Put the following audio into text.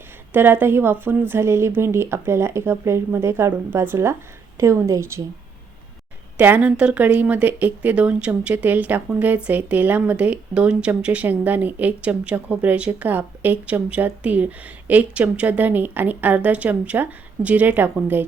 तर आता ही वाफून झालेली भेंडी आपल्याला एका प्लेटमध्ये काढून बाजूला ठेवून द्यायची. त्यानंतर कढईमध्ये 1 ते 2 चमचे तेल टाकून घ्यायचे. तेलामध्ये 2 चमचे शेंगदाणे, 1 चमचा खोबऱ्याचे काप, 1 चमचा तीळ, 1 चमचा धने आणि अर्धा चमचा जिरे टाकून घ्यायचे.